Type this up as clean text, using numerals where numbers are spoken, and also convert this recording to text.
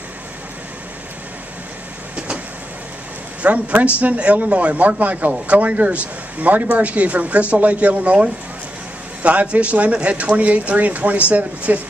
From Princeton, Illinois, Mark Michael. Co-anglers Marty Barsky from Crystal Lake, Illinois. 5 fish limit, had 28-3 and 27-15.